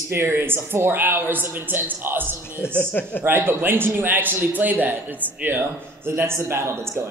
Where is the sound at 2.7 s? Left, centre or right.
Left.